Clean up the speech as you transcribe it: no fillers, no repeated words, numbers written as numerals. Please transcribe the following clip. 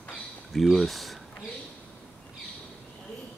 Viewers.